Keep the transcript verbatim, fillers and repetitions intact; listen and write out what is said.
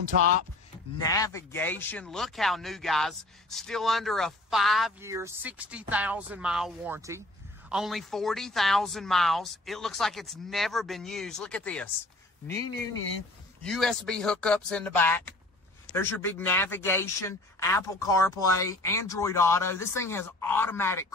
Top navigation. Look how new, guys. Still under a five-year, sixty thousand mile warranty. Only forty thousand miles. It looks like it's never been used. Look at this. New, new, new. U S B hookups in the back. There's your big navigation, Apple CarPlay, Android Auto. This thing has automatic